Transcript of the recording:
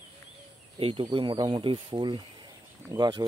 এইটুকুই মোটামুটি ফুল গাছ।